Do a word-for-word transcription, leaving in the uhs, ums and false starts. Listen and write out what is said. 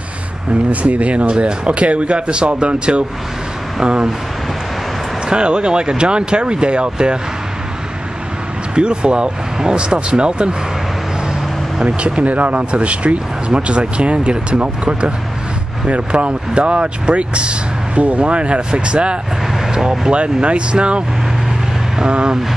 I mean, it's neither here nor there. Okay, we got this all done too. Um, it's kind of looking like a John Kerry day out there. It's beautiful out. All the stuff's melting. I've been kicking it out onto the street as much as I can, get it to melt quicker. We had a problem with the Dodge brakes, blew a line, had to fix that. It's all bled and nice now. Um,